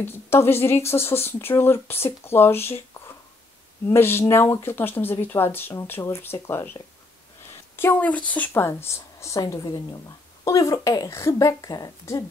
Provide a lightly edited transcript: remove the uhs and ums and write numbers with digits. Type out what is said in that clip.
Talvez diria que só se fosse um thriller psicológico, mas não aquilo que nós estamos habituados num thriller psicológico. Que é um livro de suspense, sem dúvida nenhuma. O livro é Rebecca, de